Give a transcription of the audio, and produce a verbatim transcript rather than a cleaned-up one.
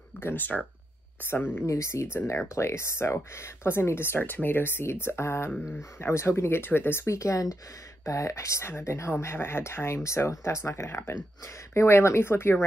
I'm gonna start some new seeds in their place. So plus I need to start tomato seeds. Um, I was hoping to get to it this weekend, but I just haven't been home, haven't had time. So that's not gonna happen. But anyway, let me flip you around.